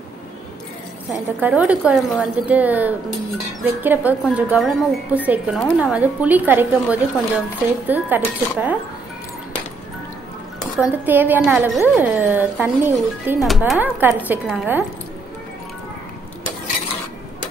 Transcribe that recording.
So இந்த கருவாடு குழம்பு வந்துட்டு வைக்கிறப்ப கொஞ்சம் கவனமாக உப்பு சேர்க்கணும். நான் வந்து புளி கரைக்கும் போது கொஞ்சம் சேர்த்து கரைச்சிப்பேன். இப்போ வந்து தேவையான அளவு தண்ணி ஊற்றி நம்ம கரைச்சிக்கலாங்க.